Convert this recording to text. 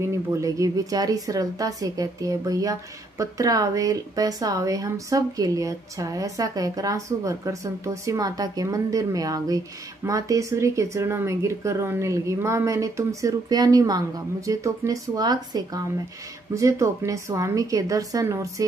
नहीं बोलेगी। बेचारी सरलता से कहती है, भैया पत्रा आवे पैसा आवे हम सब के लिए अच्छा है। ऐसा कहकर आंसू भरकर संतोषी माता के मंदिर में आ गई। मातेश्वरी के चरणों में गिरकर रोने लगी, माँ मैंने तुमसे रुपया नहीं मांगा, मुझे तो अपने सुहाग से काम है, मुझे तो अपने स्वामी के दर्शन और